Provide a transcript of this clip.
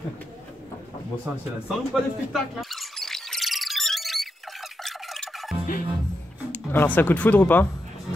Bon, ça, c'est l'instant ou pas des spectacles, hein. Alors ça coûte foudre ou pas?